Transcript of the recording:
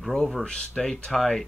Grover Stay Tight.